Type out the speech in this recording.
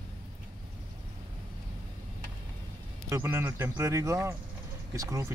so ఇప్పుడు నేను టెంపరీగా ఈ స్క్రూ